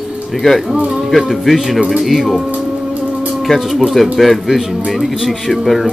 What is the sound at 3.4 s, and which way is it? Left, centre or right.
Speech, centre.